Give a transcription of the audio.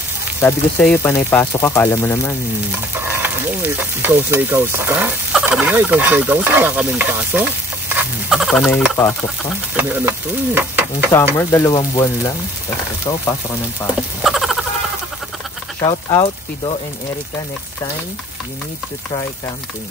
Sabi ko sa iyo, panay pasok ka, kala mo naman. Ano, ikaw sa ikaw ka? Kami nga, ikaw sa ikaw, wala kaming pasok. Panay pasok ka. Kami ano to eh. Yung summer, 2 buwan lang. Tapos ikaw, pasok ka ng pasok. Shout out, Pido and Erica, next time, you need to try camping.